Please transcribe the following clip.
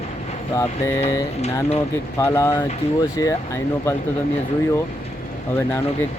તો આપણે નાનો કંઈક ફાલ આ કેવો છે, અહીંનો ફાલ તો તમે જોયો, હવે નાનો કંઈક.